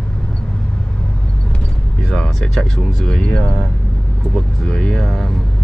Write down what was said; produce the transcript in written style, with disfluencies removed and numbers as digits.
Bây giờ sẽ chạy xuống dưới khu vực dưới.